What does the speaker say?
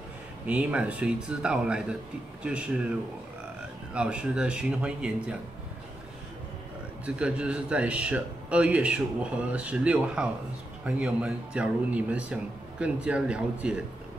美满随之到来的，就是我老师的巡回演讲。这个就是在12月15和16号，朋友们，假如你们想更加了解。